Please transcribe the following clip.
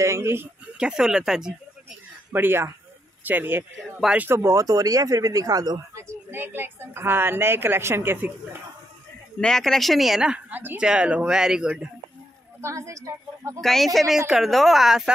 जाएंगी। कैसे हो लता जी? बढ़िया। चलिए, बारिश तो बहुत हो रही है, फिर भी दिखा दो। हाँ, नए कलेक्शन के, नया कलेक्शन ही है ना। चलो वेरी गुड। कहीं से भी कर दो।